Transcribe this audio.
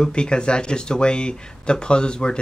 Because that's just the way the puzzles were